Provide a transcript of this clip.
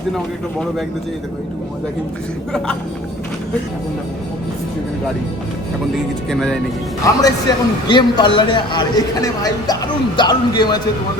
আমাকে একটা বড় ব্যাগ দিয়েছে, এই দেখো এইটুকু মজা কিন্তু। এখন দেখো কত কিছু এখানে গাড়ি, এখন দেখি কিছু কেনা যায় নাকি। আমরা এসেছি এখন গেম পার্লারে, আর এখানে ভাই দারুণ দারুণ গেম আছে তোমাদের।